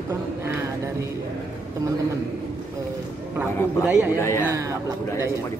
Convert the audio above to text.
Nah, dari teman-teman pelaku budaya ya. Nah, pelaku budaya semua.